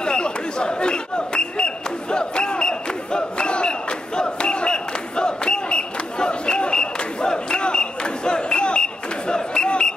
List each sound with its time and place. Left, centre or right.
0.0 s chatter: left